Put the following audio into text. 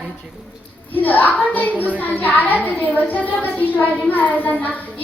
अखंड हिंदुस्थानचे आराध्य दैवत छत्रपती शिवाजी महाराजांना.